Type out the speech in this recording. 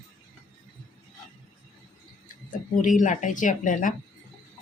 तर पुरी लाटायची आपल्याला.